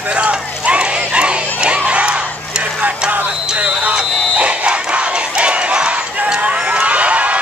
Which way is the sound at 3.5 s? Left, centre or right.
Right.